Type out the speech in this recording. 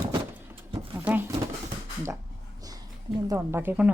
Okay, എന്താ പിന്നെ എന്തോ ഉണ്ടാക്കിക്കൊണ്ട്.